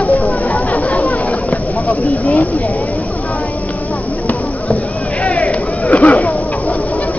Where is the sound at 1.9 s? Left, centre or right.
Left.